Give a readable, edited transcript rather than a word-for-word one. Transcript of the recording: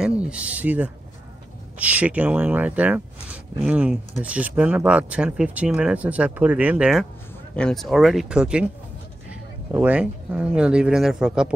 And you see the chicken wing right there. It's just been about 10-15 minutes since I put it in there, and it's already cooking away. I'm gonna leave it in there for a couple.